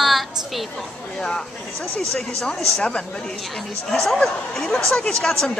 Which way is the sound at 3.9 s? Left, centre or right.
Centre.